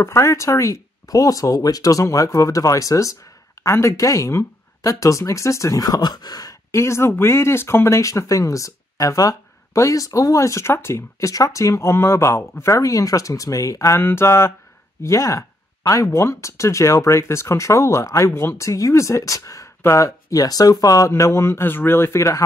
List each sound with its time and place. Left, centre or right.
0.0 s speech: left
6.7 s speech: left
14.0 s a man's voice: left
15.0 s speech: left
21.1 s a man's voice: left